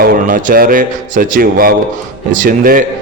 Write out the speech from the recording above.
राहुल नचारे, सचिव बाबू शिंदे,